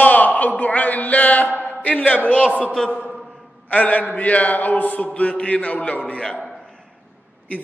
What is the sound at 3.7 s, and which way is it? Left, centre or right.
Mantra, left.